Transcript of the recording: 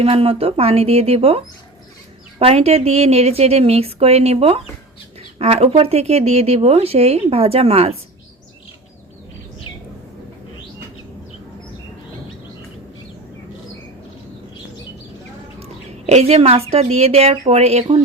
পরিমাণ মতো পানি দিয়ে দিব। পানিটা দিয়ে নেড়ে চেড়ে মিক্স করে নিব। আর উপর থেকে দিয়ে দিব সেই ভাজা মাছ। এই যে মাছটা দিয়ে দেওয়ার পরে এখন